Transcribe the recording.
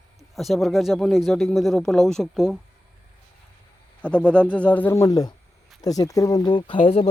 अशा प्रकारचे आपण एक्झॉटिकमध्ये रोपं लावू शकतो. आता बदामचं झाड जर म्हटलं तर शेतकरी बंधू, खायचं.